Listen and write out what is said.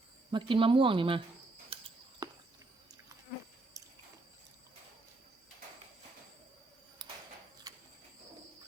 มากินมะม่วงนี่มา